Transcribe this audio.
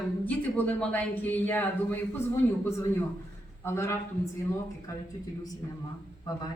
Діти були маленькі, і я думаю, позвоню, позвоню. Але раптом дзвінок і кажуть, тьоті Люсі нема в аварії.